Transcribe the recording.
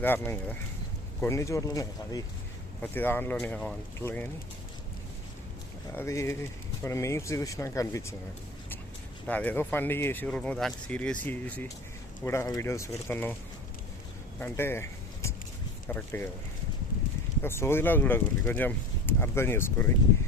దారుణం కదా. కొన్ని చోట్లనే అది, ప్రతి దాంట్లో నేను అంటలే, కానీ అది కొన్ని మీమ్స్ చూసినాక అనిపించింది నాకు. అంటే అదేదో ఫన్నీ చేసిర్రు, నువ్వు దాన్ని సీరియస్ చేసి కూడా వీడియోస్ పెడుతున్నావు అంటే కరెక్ట్ కదా. సోదిలా చూడకూడదు, కొంచెం అర్థం చేసుకోర్రి.